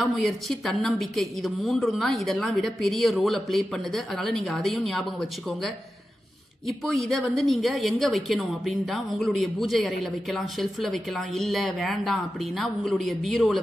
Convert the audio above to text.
முயற்சி, தன்னம்பிக்கை, இது மூன்றும் தான் இதெல்லாம் விட பெரிய ரோலை ப்ளே பண்ணுது. அதனால நீங்க அதையும் ஞாபகம் வச்சுக்கோங்க. இப்போ இதை வந்து நீங்க எங்க வைக்கணும் அப்படின்னா உங்களுடைய பூஜை அறையில வைக்கலாம், ஷெல்ஃப்ல வைக்கலாம். இல்ல வேண்டாம் அப்படின்னா உங்களுடைய பீரோல.